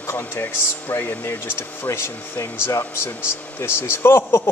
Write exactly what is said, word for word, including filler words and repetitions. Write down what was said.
Contact spray in there just to freshen things up, since this is oh.